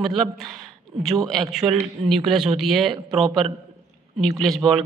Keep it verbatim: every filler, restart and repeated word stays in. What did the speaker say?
मतलब जो actual nucleus होती है, proper nucleus ball.